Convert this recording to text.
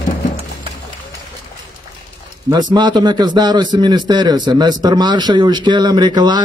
Mes matome, kas darosi ministerijose. Mes per maršą jau iškėlėm reikalavimą.